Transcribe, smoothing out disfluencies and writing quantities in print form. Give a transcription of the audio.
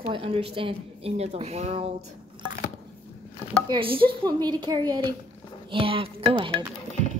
Quite understand end of the world. Here, you just want me to carry Eddie? Yeah, go ahead.